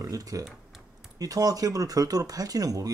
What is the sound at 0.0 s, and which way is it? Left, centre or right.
Speech, right.